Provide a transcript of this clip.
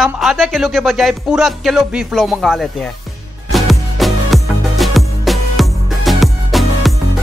हम आधा किलो के बजाय पूरा किलो बीफ पुलाव मंगा लेते हैं।